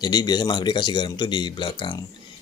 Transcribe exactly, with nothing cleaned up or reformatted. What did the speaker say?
Jadi biasanya Mas Bri kasih garam tuh di belakang.